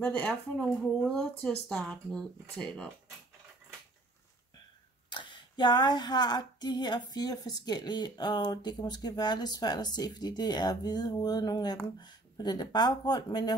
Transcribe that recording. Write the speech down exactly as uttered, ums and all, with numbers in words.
Hvad det er for nogle hoveder til at starte med, vi taler om. Jeg har de her fire forskellige, og det kan måske være lidt svært at se, fordi det er hvide hoveder, nogle af dem på den der baggrund, men jeg